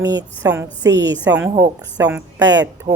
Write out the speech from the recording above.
มี 24 26 28